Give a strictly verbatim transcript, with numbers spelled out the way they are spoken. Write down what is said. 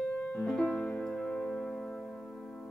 (no speech)